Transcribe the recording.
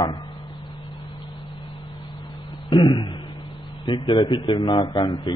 ที่จะได้พิจารณากันถึง